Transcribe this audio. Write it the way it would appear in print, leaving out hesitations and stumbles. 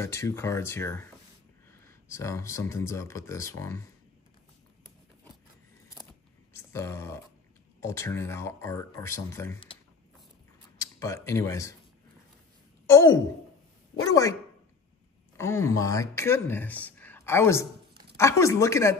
Got two cards here. So something's up with this one. It's the alternate art or something. But anyways. Oh, what do I, oh my goodness. I was looking at